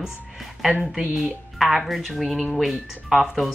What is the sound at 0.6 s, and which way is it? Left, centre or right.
A woman's voice, centre.